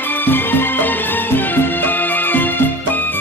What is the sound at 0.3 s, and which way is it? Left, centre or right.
Music, left.